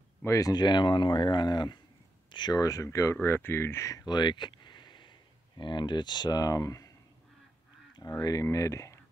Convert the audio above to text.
Ladies and gentlemen, we're here on the shores of Goat Refuge Lake, and it's already mid.